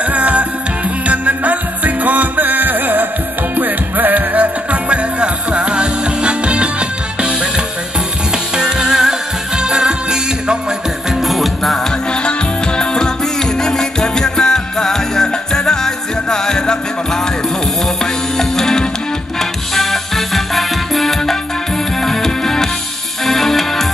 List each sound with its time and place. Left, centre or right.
0.1 s music: right
4.8 s music: right
8.5 s music: centre
11.2 s music: centre
12.3 s music: centre
18.4 s music: centre